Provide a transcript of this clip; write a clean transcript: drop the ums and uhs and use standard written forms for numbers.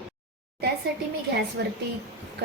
त्यासाठी मी गॅसवरती.